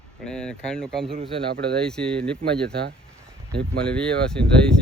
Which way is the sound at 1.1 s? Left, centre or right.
Right.